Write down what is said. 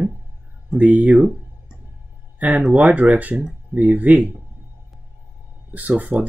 BU and y direction BV. So for